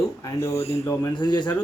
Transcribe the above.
And దీంట్లో mention చేశారు.